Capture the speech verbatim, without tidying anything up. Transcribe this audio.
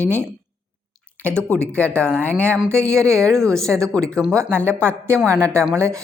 ഇനി ഇത് കുടിക്കുക കേട്ടോ. അങ്ങനെ നമുക്ക് ഈ ഒരു ഏഴ് ദിവസം ഇത് കുടിക്കുമ്പോൾ നല്ല പഥ്യമാണ് കേട്ടോ. നമ്മൾ.